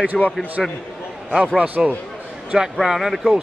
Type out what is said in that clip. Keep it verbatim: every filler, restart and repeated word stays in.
Katie Watkinson, Alf Russell, Jack Brown, and of course,